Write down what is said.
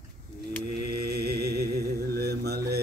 אלמלא.